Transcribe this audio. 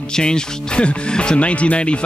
Change to 1995.